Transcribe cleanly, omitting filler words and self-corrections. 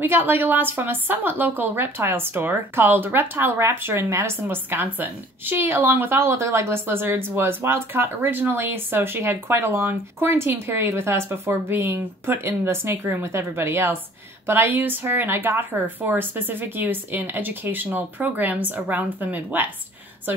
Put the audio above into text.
We got Legolas from a somewhat local reptile store called Reptile Rapture in Madison, Wisconsin. She, along with all other legless lizards, was wild caught originally, so she had quite a long quarantine period with us before being put in the snake room with everybody else. But I used her and I got her for specific use in educational programs around the Midwest. So